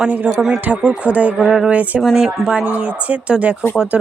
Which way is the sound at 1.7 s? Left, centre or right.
Right.